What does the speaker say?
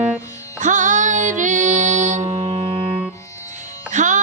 Har.